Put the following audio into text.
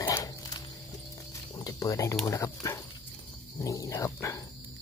ผมจะเปิดให้ดูนะครับ นี่นะครับ